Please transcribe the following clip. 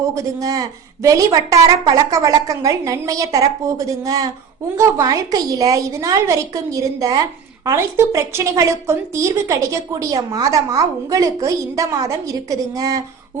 போகுதுங்க. வெளி வட்டார பழக்க வழக்கங்கள் நன்மையை தரப்போகுதுங்க. உங்க வாழ்க்கையில இது நாள் வரைக்கும் இருந்த அனைத்து பிரச்சனைகளுக்கும் தீர்வு கிடைக்கக்கூடிய மாதமா உங்களுக்கு இந்த மாதம் இருக்குதுங்க.